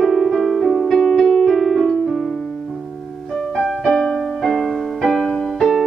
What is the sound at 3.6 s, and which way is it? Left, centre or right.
Piano, centre.